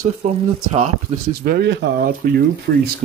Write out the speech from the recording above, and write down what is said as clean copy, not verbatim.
From the top, this is very hard for you preschool.